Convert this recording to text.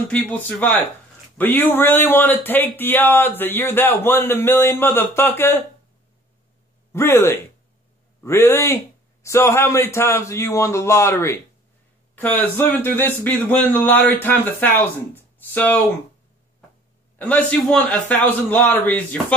People survive. But you really want to take the odds that you're that one in a million motherfucker? Really? Really? So how many times have you won the lottery? Because living through this would be the winning the lottery times 1,000. So, unless you've won 1,000 lotteries, you're